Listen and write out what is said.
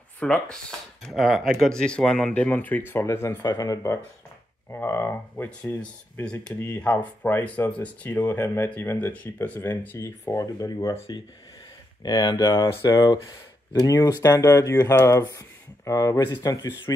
Flux. I got this one on Demontrix for less than 500 bucks, which is basically half price of the Stilo helmet, even the cheapest Venti for WRC. And so the new standard, you have resistant to